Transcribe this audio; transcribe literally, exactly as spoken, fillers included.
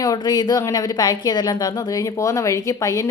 Order ചെയ്തു. അങ്ങനെ അവർ pack ചെയ്തെല്ലാം തന്നു. അത് കഴിഞ്ഞ് പോകുന്ന വഴിക്ക് പയ്യൻ.